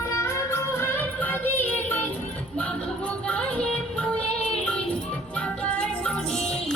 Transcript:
হাত পা দিয়ে মাখবো গায়ে ফুলের চাপার মনে।